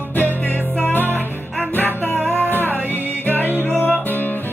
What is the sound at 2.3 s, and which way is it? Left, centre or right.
Music, right.